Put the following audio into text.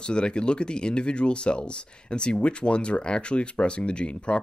So that I could look at the individual cells and see which ones are actually expressing the gene properly.